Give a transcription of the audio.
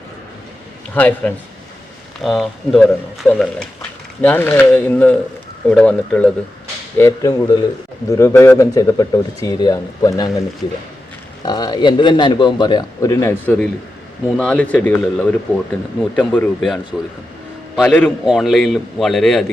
Hi friends, എന്ത് പറയുന്നു, സുഖം തന്നെ? ഞാൻ ഇന്ന് ഇവിടെ വന്നിട്ടുള്ളത് ഏറ്റവും കൂടുതൽ ദുരുപയോഗം ചെയ്യപ്പെട്ട ഒരു ചീരയാണ് പൊന്നാങ്കണ്ണി ചീര. എന്റെ തന്നെ അനുഭവം പറയാം. ഒരു നഴ്സറിയിൽ 3-4 ചെടികളുള്ള ഒരു പോട്ടിന് 150 രൂപയാണ് ചോദിക്കുന്നത്. പലരും ഓൺലൈനിലും വളരെയധികം.